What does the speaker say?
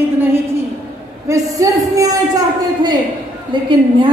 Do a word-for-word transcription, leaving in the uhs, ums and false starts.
नहीं थी। वे सिर्फ न्याय चाहते थे, लेकिन न्याय।